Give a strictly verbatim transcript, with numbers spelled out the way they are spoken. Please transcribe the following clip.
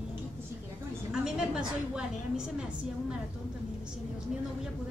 Que si quería que me hicieran A mí me pasó igual, ¿eh? A mí se me hacía un maratón también. Decía, Dios mío, no voy a poder.